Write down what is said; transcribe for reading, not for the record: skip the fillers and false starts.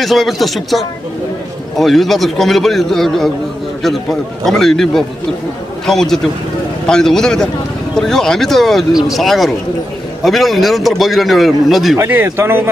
समयपछि त सुक्छ। अब हिउँदमा त कमिलो पनि कमिलो हिँड्ने ठाउँ हुन्छ, त्यो पानी त हुँदैन त्यहाँ। तर यो हामी त सागर हो, अविरल निरन्तर बगिरहने एउटा नदी हो। अहिले तनहुँमा।